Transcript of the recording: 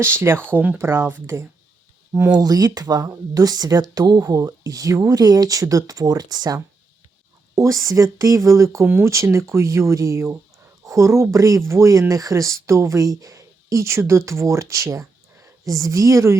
Шляхом правди. Молитва до святого Юрія Чудотворця. О святий великомученику Юрію, хоробрий воїне Христовий і чудотворче, з вірою.